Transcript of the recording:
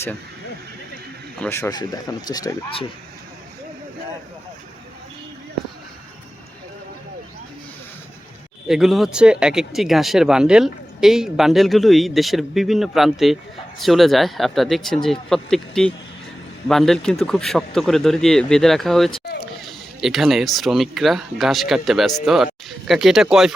আমরা সরাসরি দেখানোর চেষ্টা করছি। এগুলো হচ্ছে এক একটি ঘাসের বান্ডেল। এই বান্ডেলগুলোই দেশের বিভিন্ন প্রান্তে চলে যায়। আপনারা দেখছেন যে প্রত্যেকটি বান্ডেল কিন্তু খুব শক্ত করে দড়ি দিয়ে বেঁধে রাখা হয়েছে। এখানে শ্রমিকরা ঘাস কাটতে ব্যস্ত। কাকি, এটা কয়?